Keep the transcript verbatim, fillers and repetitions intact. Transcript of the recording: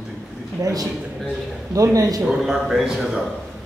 ब्याऐंशी दोन ब्याऐंशी. दोन लाख ब्याऐंशी हजार.